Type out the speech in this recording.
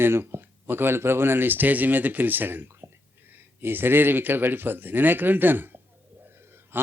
నేను ఒకవేళ ప్రభు నన్ను ఈ స్టేజ్ మీద పిలిచాడు అనుకోండి, ఈ శరీరం ఇక్కడ పడిపోద్ది, నేను ఎక్కడ ఉంటాను?